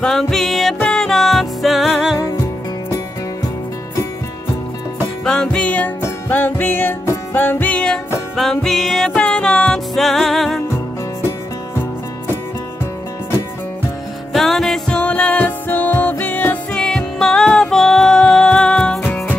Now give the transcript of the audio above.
Wann wir beinand sind, wann wir, wann wir, wann wir, wann wir beinand sind, dann ist alles so, wie's immer war.